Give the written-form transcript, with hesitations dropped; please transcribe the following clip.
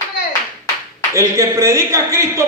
El que predica a Cristo